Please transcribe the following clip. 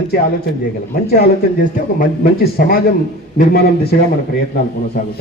మంచి ఆలోచన చేయగలం. మంచి ఆలోచన చేస్తే ఒక మంచి సమాజం నిర్మాణం దిశగా మన ప్రయత్నాలు కొనసాగుతాయి.